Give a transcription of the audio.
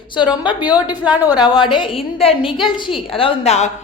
So ரொம்ப பியூட்டிஃபுல்லான ஒரு அவார்டு. இந்த நிகழ்ச்சி, அதாவது இந்த